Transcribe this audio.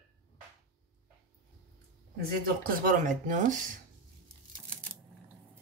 نزيدو القزبر ومعدنوس.